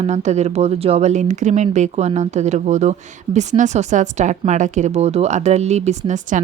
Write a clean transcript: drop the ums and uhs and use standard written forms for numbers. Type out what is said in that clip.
ಅನ್ನೋಂಥದ್ದಿರ್ಬೋದು, ಜಾಬಲ್ಲಿ increment ಬೇಕು ಅನ್ನೋಂಥದ್ದಿರ್ಬೋದು, business ಹೊಸ start ಮಾಡೋಕ್ಕಿರ್ಬೋದು, ಅದರಲ್ಲಿ ಬಿಸ್ನೆಸ್.